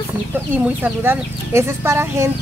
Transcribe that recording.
Y muy saludable. Ese es para gente.